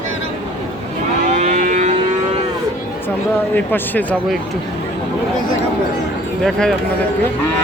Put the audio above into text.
আচ্ছা, আমরা এই পাশে যাব, একটু দেখাই আপনাদেরকে।